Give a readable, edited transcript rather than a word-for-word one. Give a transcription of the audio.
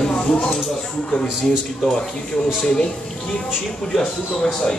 Os últimos açúcarezinhos que estão aqui, que eu não sei nem que tipo de açúcar vai sair.